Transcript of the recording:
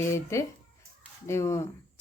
ಐತಿ. ನೀವು.